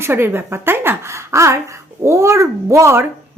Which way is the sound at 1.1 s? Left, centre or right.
Right.